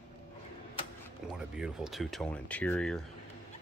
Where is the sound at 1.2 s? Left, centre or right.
Centre.